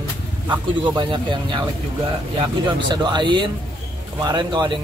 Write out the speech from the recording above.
Aku juga banyak yang nyalek juga. Ya aku cuma bisa doain. Kemarin kalau ada yang